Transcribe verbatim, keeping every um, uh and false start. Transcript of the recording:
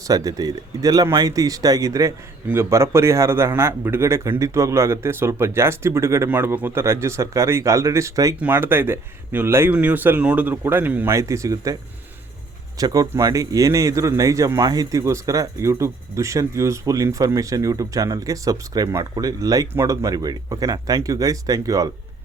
ಸಾಧ್ಯತೆ ಇದೆ. ಇದೆಲ್ಲ ಮಾಹಿತಿ ಇಷ್ಟ ಆಗಿದ್ದರೆ ನಿಮಗೆ ಬರ ಪರಿಹಾರದ ಹಣ ಬಿಡುಗಡೆ ಖಂಡಿತವಾಗ್ಲೂ ಆಗುತ್ತೆ. ಸ್ವಲ್ಪ ಜಾಸ್ತಿ ಬಿಡುಗಡೆ ಮಾಡಬೇಕು ಅಂತ ರಾಜ್ಯ ಸರ್ಕಾರ ಈಗ ಆಲ್ರೆಡಿ ಸ್ಟ್ರೈಕ್ ಮಾಡ್ತಾ ಇದೆ. ನೀವು ಲೈವ್ ನ್ಯೂಸಲ್ಲಿ ನೋಡಿದ್ರು ಕೂಡ ನಿಮ್ಗೆ ಮಾಹಿತಿ ಸಿಗುತ್ತೆ. ಚೆಕ್ಔಟ್ ಮಾಡಿ. ಏನೇ ಇದ್ದರೂ ನೈಜ ಮಾಹಿತಿಗೋಸ್ಕರ YouTube Dushyanth useful information YouTube ಚಾನಲ್ಗೆ ಸಬ್ಸ್ಕ್ರೈಬ್ ಮಾಡ್ಕೊಳ್ಳಿ. ಲೈಕ್ ಮಾಡೋದು ಮರಿಬೇಡಿ, ಓಕೆನಾ? Thank you guys, thank you all.